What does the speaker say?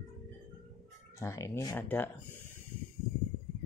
Nah, ini ada.